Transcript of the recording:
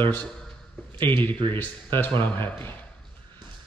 There's 80 degrees. That's when I'm happy.